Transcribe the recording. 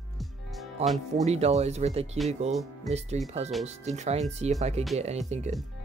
On $40 worth of Cubicle mystery puzzles to try and see if I could get anything good.